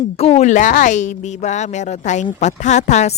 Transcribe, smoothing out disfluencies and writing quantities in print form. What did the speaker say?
Gulay, di ba? Meron tayong patatas.